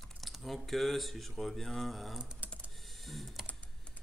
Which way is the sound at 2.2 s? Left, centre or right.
Centre.